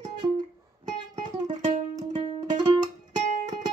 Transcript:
(no speech)